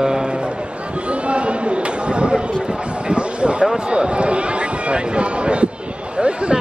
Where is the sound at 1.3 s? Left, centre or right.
Right.